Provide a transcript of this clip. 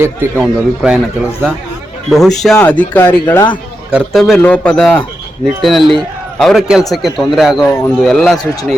ವೈಯಕ್ತಿಕ ಒಂದು ಅಭಿಪ್ರಾಯನ ತಿಳಿಸ್ದ. ಬಹುಶಃ ಅಧಿಕಾರಿಗಳ ಕರ್ತವ್ಯ ಲೋಪದ ನಿಟ್ಟಿನಲ್ಲಿ ಅವರ ಕೆಲಸಕ್ಕೆ ತೊಂದರೆ ಆಗೋ ಒಂದು ಎಲ್ಲ ಸೂಚನೆ.